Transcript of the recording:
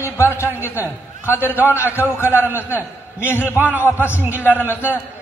Barchangizni, qadrdon aka-ukalarimizni, mehribon opa-singillarimizni.